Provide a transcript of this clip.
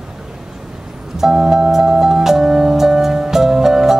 (no speech)